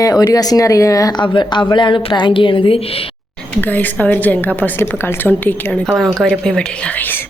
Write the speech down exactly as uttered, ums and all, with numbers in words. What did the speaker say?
ഒരു കസിനെ അറിയില്ല, അവ അവളെയാണ് പ്രാങ്ക് ചെയ്യണത് ഗൈസ്. അവർ ജങ്കാ പസിൽ ഇപ്പോൾ കളിച്ചുകൊണ്ടിരിക്കുകയാണ്. അപ്പോൾ നമുക്ക് അവരെ പോയി വെടിവെക്കാം ഗൈസ്.